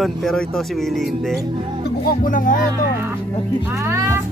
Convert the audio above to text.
Pero ito si Willie hindi. Subukan ko na nga ito.